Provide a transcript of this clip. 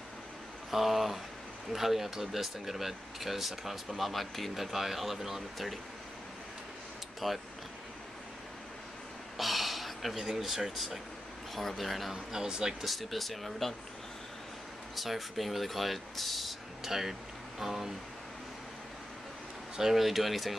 I'm probably gonna upload this then go to bed because I promised my mom I'd be in bed by 11, 11:30. But everything just hurts like horribly right now. That was like the stupidest thing I've ever done. Sorry for being really quiet. I'm tired. So I didn't really do anything.